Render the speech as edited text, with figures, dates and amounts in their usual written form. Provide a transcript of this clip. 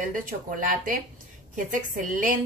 De chocolate, que es excelente.